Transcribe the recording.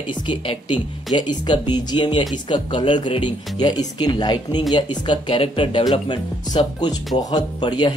इसकी एक्टिंग या इसका बीजीएम या इसका कलर ग्रेडिंग या इसकी लाइटनिंग या इसका कैरेक्टर डेवलपमेंट, सब कुछ बहुत बढ़िया है।